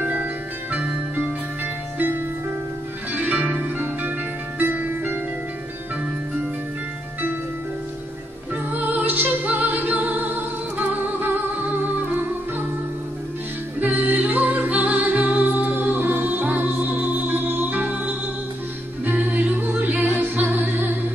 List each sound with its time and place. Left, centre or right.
0.7 s music: right
2.0 s music: right
8.7 s music: right
13.7 s music: right